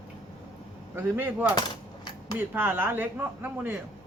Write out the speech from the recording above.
ก็สิมีพวก มีดผ่าล้าเล็กเนาะน้ำมูนี่